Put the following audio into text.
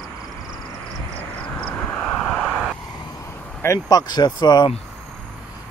NParks have.